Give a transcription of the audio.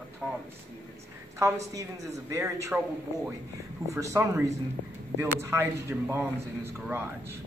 Thomas Stevens. Thomas Stevens is a very troubled boy who, for some reason, builds hydrogen bombs in his garage.